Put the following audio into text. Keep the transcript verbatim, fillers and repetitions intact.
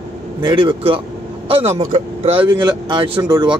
നേടിവെക്കുക. അത് നമുക്ക് ഡ്രൈവിങ്ങിൽ ആക്സിഡൻറ്റ് ഒഴിവാക്കാൻ.